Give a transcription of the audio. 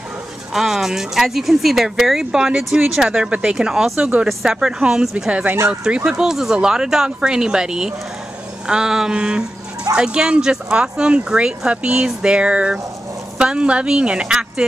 As you can see, they're very bonded to each other, but they can also go to separate homes because I know 3 pit bulls is a lot of dog for anybody. Again, just awesome, great puppies. They're fun-loving and active.